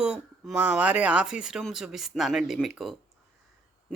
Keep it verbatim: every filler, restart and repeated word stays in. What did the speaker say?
మా వారి office room చూపిస్తున్నానండి మీకు.